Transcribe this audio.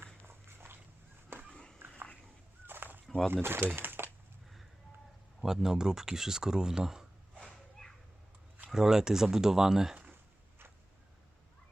Ładne tutaj, ładne obróbki, wszystko równo. Rolety zabudowane.